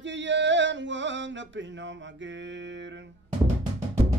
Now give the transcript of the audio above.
Cï yen wäŋ de piny nɔm ageer.